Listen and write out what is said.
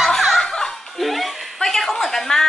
เฮ้ยแกเขาเหมือนกันมาก